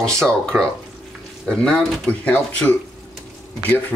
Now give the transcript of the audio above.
Sauerkraut. And now we have to get